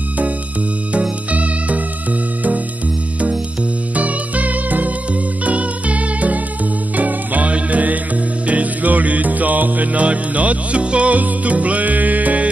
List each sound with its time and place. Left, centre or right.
0.9 s music: right
3.9 s music: right